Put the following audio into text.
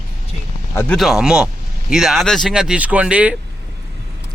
అద్భుతం. అమ్మో, ఇది ఆదర్శంగా తీసుకోండి.